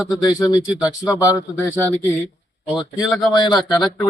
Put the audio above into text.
భారతదేశం నుంచి దక్షిణ భారతదేశానికి ఒక కీలకమైన కనెక్టివిటీ.